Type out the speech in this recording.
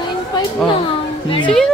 9.5 lang. Sige.